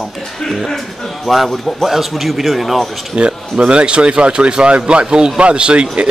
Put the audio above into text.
Yeah. What else would you be doing in August? Yeah, but the next 25-25, Blackpool by the sea.